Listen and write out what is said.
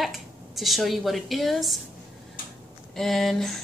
To show you what it is. And